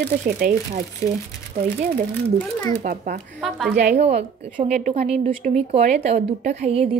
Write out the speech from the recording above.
তো সেটাই খাচ্ছে। তো এই যে দেখুন দুষ্টু পাপা। তো যাই হোক, সঙ্গে একটুখানি দুষ্টুমি করে, তো দুধটা খাইয়ে দিল।